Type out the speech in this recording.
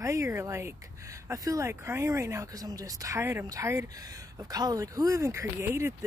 Like, I feel like crying right now because I'm just tired. I'm tired of college. Like, who even created this?